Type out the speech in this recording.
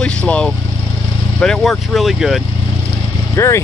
Slow, but it works really good. Very